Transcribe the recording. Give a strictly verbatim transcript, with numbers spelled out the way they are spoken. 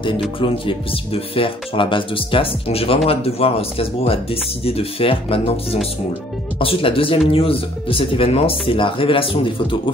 De clones qu'il est possible de faire sur la base de ce casque. Donc j'ai vraiment hâte de voir ce qu'Hasbro va décider de faire maintenant qu'ils ont ce moule. Ensuite, la deuxième news de cet événement, c'est la révélation des photos.